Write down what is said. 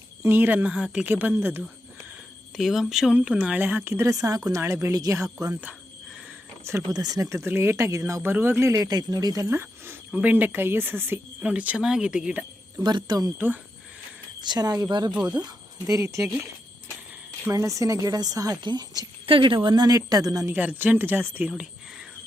ನೀರನ್ನು ಹಾಕಲಿಕ್ಕೆ ಬಂದದ್ದು. ತೇವಾಂಶ ಉಂಟು, ನಾಳೆ ಹಾಕಿದರೆ ಸಾಕು, ನಾಳೆ ಬೆಳಿಗ್ಗೆ ಹಾಕು ಅಂತ. ಸ್ವಲ್ಪ ಉದಾಸೀನ ಆಗ್ತದೆ, ಲೇಟಾಗಿದೆ. ನಾವು ಬರುವಾಗಲೇ ಲೇಟ್ ಆಯ್ತು ನೋಡಿ. ಇದೆಲ್ಲ ಬೆಂಡೆಕಾಯಿಯ ಸಸಿ ನೋಡಿ, ಚೆನ್ನಾಗಿದೆ ಗಿಡ ಬರ್ತಾ ಉಂಟು, ಚೆನ್ನಾಗಿ ಬರ್ಬೋದು. ಅದೇ ರೀತಿಯಾಗಿ ಮೆಣಸಿನ ಗಿಡ ಸಹ ಹಾಕಿ ಚಿಕ್ಕ ಗಿಡವನ್ನು ನೆಟ್ಟದು. ನನಗೆ ಅರ್ಜೆಂಟ್ ಜಾಸ್ತಿ ನೋಡಿ.